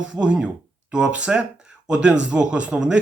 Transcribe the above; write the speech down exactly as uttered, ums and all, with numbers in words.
Вогню. Туапсе – один з двох основних.